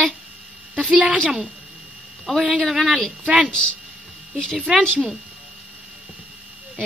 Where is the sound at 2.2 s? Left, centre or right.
Centre.